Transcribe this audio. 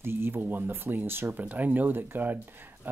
the evil one, the fleeing serpent. I know that God